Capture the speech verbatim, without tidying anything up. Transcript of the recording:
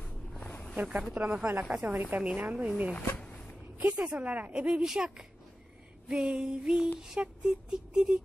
El carrito lo hemos dejado en la casa, vamos a ir caminando y miren. ¿Qué es eso, Lara? Es Baby Shark. Baby Shark, ti, ti, ti, ti.